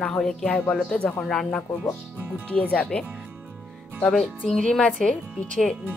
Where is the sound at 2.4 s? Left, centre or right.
Left.